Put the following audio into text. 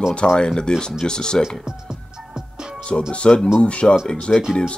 Gonna tie into this in just a second. So the sudden move shocked executives